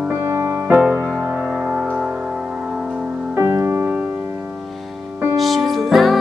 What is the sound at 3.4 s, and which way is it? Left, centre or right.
Music, right.